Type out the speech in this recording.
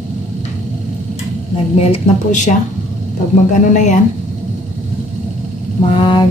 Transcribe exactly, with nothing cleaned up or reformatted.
Nag-melt na po siya. Pag mag-ano na yan, mag